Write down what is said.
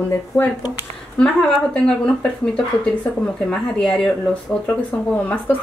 De cuerpo. Más abajo tengo algunos perfumitos que utilizo como que más a diario, los otros que son como más